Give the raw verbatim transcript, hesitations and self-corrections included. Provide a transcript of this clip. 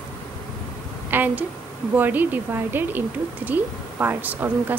And body divided into three parts, और उनका।